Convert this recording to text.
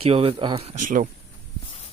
কিভাবে আসলো?